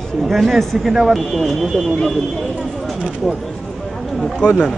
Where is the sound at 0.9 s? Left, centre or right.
Centre.